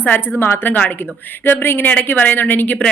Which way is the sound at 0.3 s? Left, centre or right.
Left.